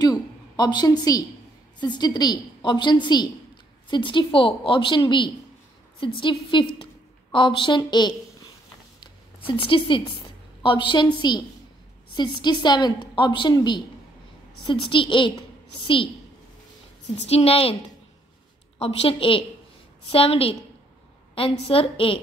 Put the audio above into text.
2, option C. 63, option C. 64, option B. 65th, option A. 66th, option C. 67th, option B. 68th, C. 69th, option A. 70th, answer A.